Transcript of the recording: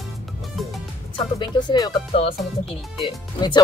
ちゃんと勉強すればよかったわ、その時にってめっちゃ。